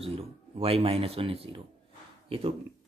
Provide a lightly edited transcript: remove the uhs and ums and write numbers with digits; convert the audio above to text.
0, y minus 1 is 0. ये तो।